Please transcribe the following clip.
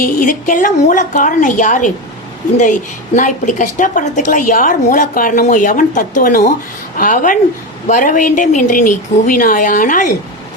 இதுக்கெல்லாம் மூல காரணம் யாரு? இந்த நான் இப்படி கஷ்டப்படுறதுக்கெல்லாம் யார் மூல காரணமோ, எவன் தத்துவனோ அவன் வர வேண்டும் என்று நீ கூவினாயானால்.